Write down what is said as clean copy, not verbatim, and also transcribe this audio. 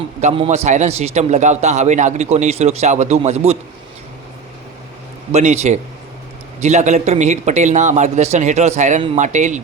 ગામોમાં siren system લગાવતા હવે નાગરિકોની સુરક્ષા વધુ મજબૂત બની છે. જિલ્લા કલેક્ટર મિહિર પટેલના માર્ગદર્શન હેઠળ સાયરન માટે.